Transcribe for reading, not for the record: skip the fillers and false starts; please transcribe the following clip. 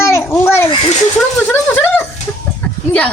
உங்களுக்கு. சுடும்பு சுடும்பு சுடும்பு. இங்க.